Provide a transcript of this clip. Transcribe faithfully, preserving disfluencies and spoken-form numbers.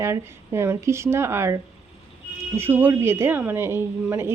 আর কৃষ্ণা আর শুভর বিয়েতে মানে এই মানে।